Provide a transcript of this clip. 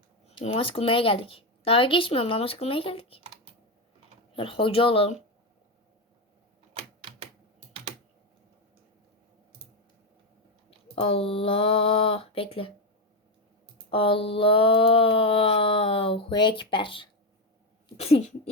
Namaz kılmaya geldik. Daha geçmiyorum, namaz kılmaya geldik. Şöyle hoca olalım. Allah bekle. Allahu Ekber.